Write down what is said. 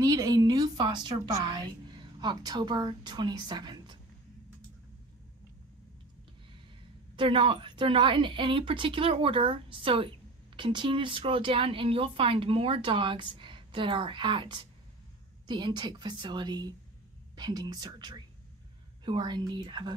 Need a new foster by October 27th. They're not in any particular order, so continue to scroll down and you'll find more dogs that are at the intake facility pending surgery who are in need of a